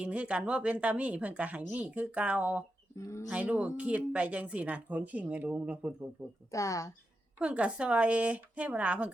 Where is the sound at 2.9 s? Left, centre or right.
Left.